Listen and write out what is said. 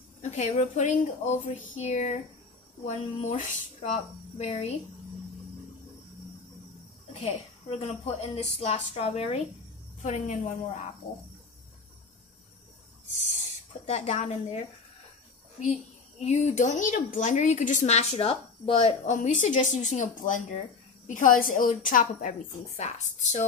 Okay, we're putting over here one more strawberry. Okay, we're gonna put in this last strawberry, putting in one more apple. Put that down in there. You don't need a blender, you could just mash it up, but we suggest using a blender because it will chop up everything fast. So.